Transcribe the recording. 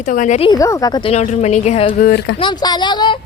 ತಗೊಂಡರಿ. ಈಗ ಹೋಗಾಕತ್ತೀವಿ ನೋಡ್ರಿ ಮನಿಗೆ ಹಗರ್ಕ. ನಮ್ ಸಾಲಾಗ.